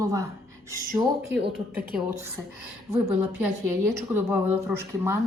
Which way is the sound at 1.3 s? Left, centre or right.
Right.